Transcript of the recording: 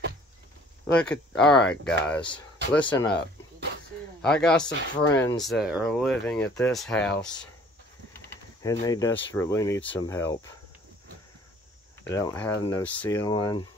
Look at, all right, guys, listen up. I got some friends that are living at this house, and they desperately need some help. They don't have no ceiling.